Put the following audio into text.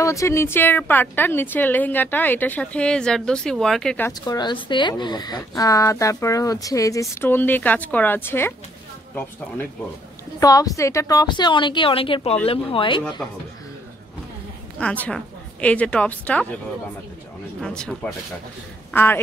হচ্ছে নিচের পার্টটা, নিচের লেহেঙ্গাটা, এটার সাথে জারদোসি ওয়ার্কের কাজ করা আছে। তারপরে হচ্ছে এই যে স্টোন দিয়ে কাজ করা আছে। টপসটা অনেক বড়। টপস, এটা টপসে অনেকের প্রবলেম হয়। আচ্ছা, এই যে টপসটা, আচ্ছা, আর।